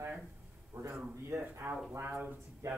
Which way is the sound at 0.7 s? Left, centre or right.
Right.